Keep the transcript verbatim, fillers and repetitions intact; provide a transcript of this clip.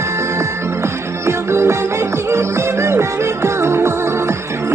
将咱的真心来交换。